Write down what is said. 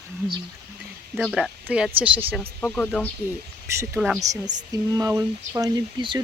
Dobra, to ja cieszę się z pogodą i przytulam się z tym małym, fajnym.